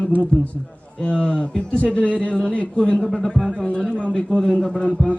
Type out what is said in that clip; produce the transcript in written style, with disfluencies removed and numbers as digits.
Group ఉంది sir. Fifth schedule ఏరియాలోనే ఎక్కువ వెనుకబడ్డ ప్రాంతంలోనే మనం ఎక్కువగా వెనుకబడిన ప్రాంతం.